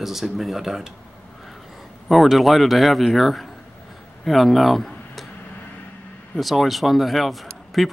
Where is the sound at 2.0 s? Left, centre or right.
Centre.